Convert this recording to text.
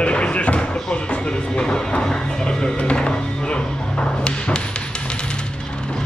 4,50 to może 4 zł.